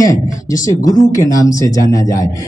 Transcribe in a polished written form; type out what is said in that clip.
है जिसे गुरु के नाम से जाना जाए।